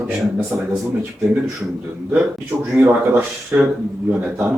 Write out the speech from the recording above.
Şimdi mesela yazılım ekiplerini düşündüğünde birçok junior arkadaşı yöneten,